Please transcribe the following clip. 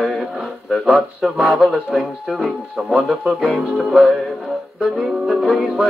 There's lots of marvelous things to eat and some wonderful games to play. Beneath the trees where